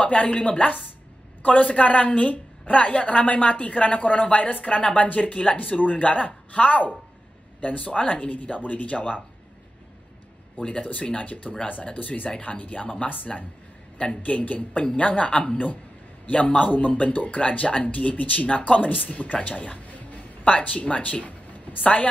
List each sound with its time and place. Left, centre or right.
0.0 s a woman's voice: left
10.6 s a woman's voice: left
13.9 s a woman's voice: left